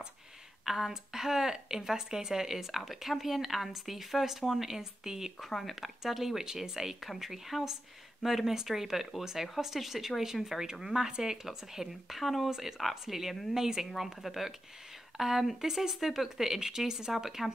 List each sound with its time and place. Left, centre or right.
0.7 s speech: centre
5.5 s speech: centre
5.8 s speech: centre
11.1 s speech: right
11.4 s speech: centre
12.2 s speech: centre
12.4 s speech: centre
13.6 s speech: centre
13.9 s speech: centre
17.1 s speech: centre